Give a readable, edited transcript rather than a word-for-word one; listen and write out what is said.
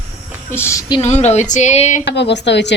ইস, কি নোংরা হয়েছে, অবস্থা হয়েছে।